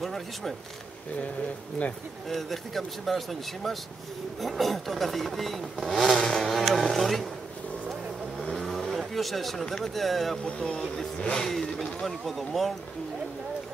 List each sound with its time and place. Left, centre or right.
0.0 s speech: centre
2.2 s speech: centre
8.4 s vehicle: centre
9.9 s speech: centre
10.4 s speech: left; by 12.7 s centre